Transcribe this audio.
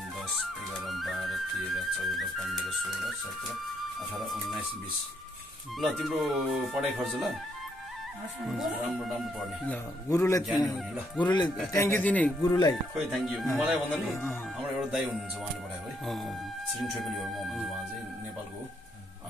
10, 11, 12, 13, 14, 15, 16, 17, 18, 19, 20। ल तिम्रो पढाइ खर्च ल, राम्रो राम्रो पढ्ने। ल गुरुलाई, गुरुले thank you दिने गुरुलाई। खोइ thank you मलाई भन्दा नि हाम्रो एउटा दाइ हुनुहुन्छ, उहाँले पठाएको है, श्रीङ छोपेली हो म भन्छ, उहाँ चाहिँ नेपालको हो।